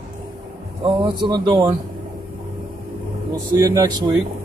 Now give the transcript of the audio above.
Oh, that's what I'm doing. We'll see you next week.